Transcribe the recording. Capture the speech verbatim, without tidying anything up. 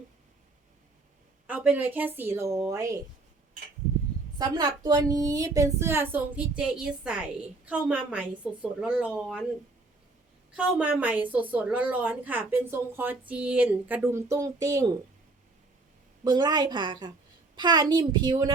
เอาไปเลยแค่สี่ร้อย สำหรับตัวนี้เป็นเสื้อทรงที่เจอีใส่เข้ามาใหม่สดๆร้อนๆ เข้ามาใหม่สดๆร้อนๆค่ะ เป็นทรงคอจีน กระดุมตุ้งติ้ง เบิงไล่ผ้าค่ะ ผ้านิ่มผิวนะ